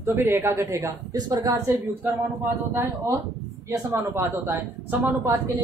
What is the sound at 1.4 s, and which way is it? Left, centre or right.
Speech, right.